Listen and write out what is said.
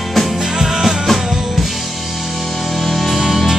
No.